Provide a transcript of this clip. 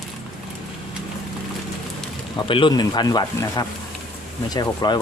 เอาเป็นรุ่น 1,000 วัตต์นะครับ ไม่ใช่ 600